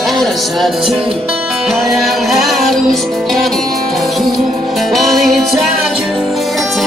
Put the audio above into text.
Ada satu hal yang harus kamu tahu, wanita juga.